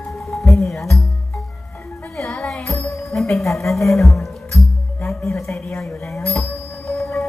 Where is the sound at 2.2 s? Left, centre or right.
Centre.